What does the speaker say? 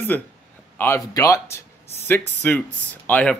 I've got 6 suits. I have